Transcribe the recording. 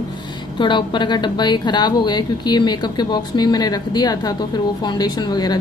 थोड़ा ऊपर का डब्बा ये ख़राब हो गया क्योंकि ये मेकअप के बॉक्स में ही मैंने रख दिया था, तो फिर वो फाउंडेशन वगैरह।